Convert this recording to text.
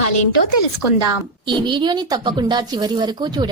ఏంటో తెలుసుకుందాం. ఈ వీడియోని తప్పకుండా చివరి వరకు చూడండి.